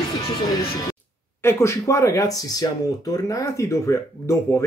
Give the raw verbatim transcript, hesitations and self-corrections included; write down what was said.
Ci sono riusciti. Eccoci qua ragazzi, siamo tornati dopo, dopo aver